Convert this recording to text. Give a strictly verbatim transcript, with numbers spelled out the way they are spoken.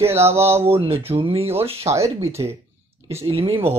के अलावा वो नजूमी और शायर भी थे। इस इल्मी माहौल।